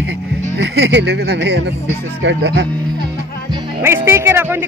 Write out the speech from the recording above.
Look na may ano, business card ah. May sticker ako, hindi.